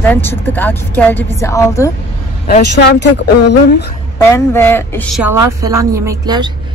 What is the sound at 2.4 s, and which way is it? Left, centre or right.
Speech, left.